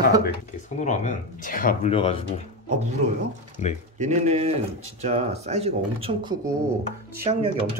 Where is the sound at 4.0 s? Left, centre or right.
Centre.